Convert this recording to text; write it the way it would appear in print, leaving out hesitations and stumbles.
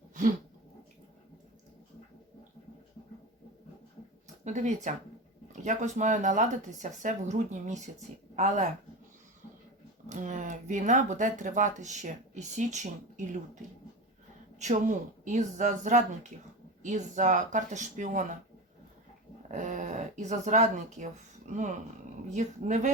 Ну, дивіться, якось має наладитися все в грудні місяці, але війна буде тривати ще і січень, і лютий. Чому? Із-за зрадників, із-за карти шпіона, із-за зрадників, ну, їх не